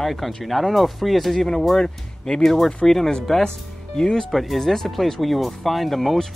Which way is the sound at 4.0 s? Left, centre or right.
Left.